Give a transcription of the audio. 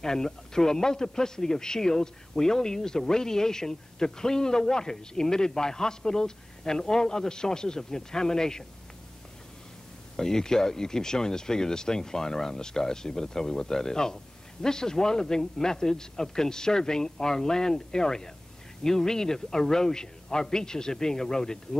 And through a multiplicity of shields, we only use the radiation to clean the waters emitted by hospitals and all other sources of contamination. You keep showing this figure, this thing flying around in the sky, so you better tell me what that is. Oh, this is one of the methods of conserving our land area. You read of erosion. Our beaches are being eroded.